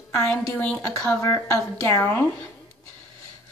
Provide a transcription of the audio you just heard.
I'm doing a cover of Down.